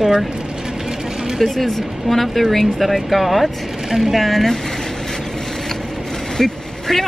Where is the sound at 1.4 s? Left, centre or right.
Centre.